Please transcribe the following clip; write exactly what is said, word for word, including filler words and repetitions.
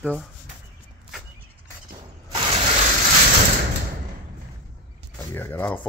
There. Oh, yeah, I got all four.